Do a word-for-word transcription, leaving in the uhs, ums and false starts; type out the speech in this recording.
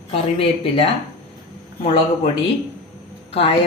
കറിവേപ്പില, മുളക് പൊടി, കായ.